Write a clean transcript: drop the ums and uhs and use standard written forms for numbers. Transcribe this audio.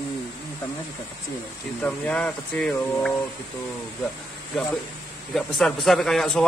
Ini hitamnya juga kecil. Hitamnya kecil, oh gitu. Enggak besar-besar kayak.